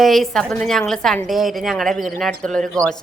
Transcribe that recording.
അപ്പം ഞങ്ങൾ സൺഡേ ആയിട്ട് ഞങ്ങളുടെ വീടിനടുത്തുള്ളൊരു.